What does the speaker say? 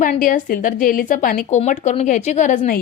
भांडी असतील तर जेलीचं पाणी कोमट करून घ्यायची गरज नाही.